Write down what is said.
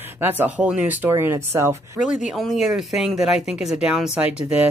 That's a whole new story in itself. Really, the only other thing that I think is a downside to this